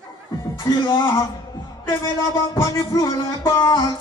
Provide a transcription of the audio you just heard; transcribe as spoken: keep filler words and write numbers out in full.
Killer. Them in a bank on the floor like ball.